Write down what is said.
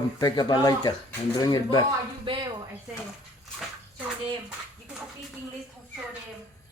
Pick up a lighter and bring it back. Boy, you bell, I say. Show them. You can speak English, show them.